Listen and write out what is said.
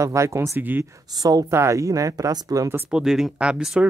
vai conseguir soltar aí, né, para as plantas poderem absorver.